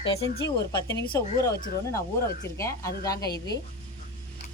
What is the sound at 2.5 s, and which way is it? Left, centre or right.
Speech, centre.